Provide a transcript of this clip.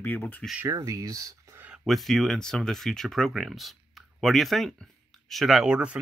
Be able to share these with you in some of the future programs. What do you think? Should I order from